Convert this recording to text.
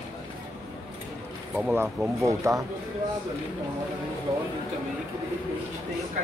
Vamos lá, vamos voltar. Do outro lado ali, que é uma loja bem jovem também, que de repente tem o.